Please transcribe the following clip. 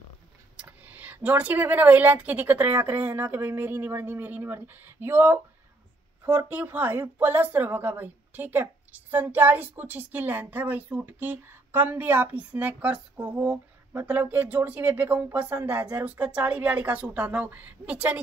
Zone सी बेबे ने भाई लेंथ की दिक्कत रहा करे है ना कि भाई मेरी नहीं बनती, मेरी नहीं बनती, यो 45 प्लस रहेगा भाई, ठीक है। 47 कुछ इसकी लेंथ है भाई सूट की, कम भी आप इसने कर सको हो। मतलब कि जोन सी बेबे का पसंद है जरा उसका 40-42 का सूट आना हो, नीचे।